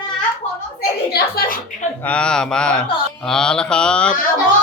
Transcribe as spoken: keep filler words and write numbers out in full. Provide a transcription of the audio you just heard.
ของน้องเซนอีกแล้วสลับกัน อ่ามา อ่าแล้วครับ